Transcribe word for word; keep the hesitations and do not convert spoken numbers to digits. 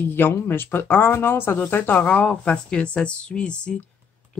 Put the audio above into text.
Mais je peux... Ah non, ça doit être Aurore parce que ça suit ici.